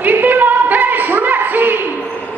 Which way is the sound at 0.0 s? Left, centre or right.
Right.